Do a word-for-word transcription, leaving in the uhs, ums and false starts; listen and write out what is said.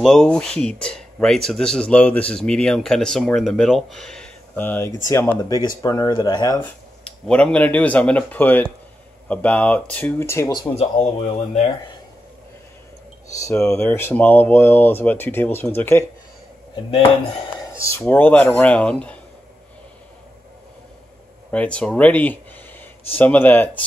Low heat, right? So this is low, this is medium, kind of somewhere in the middle. Uh, you can see I'm on the biggest burner that I have. What I'm gonna do is I'm gonna put about two tablespoons of olive oil in there. So there's some olive oil, it's about two tablespoons, okay. And then swirl that around, right? So already some of that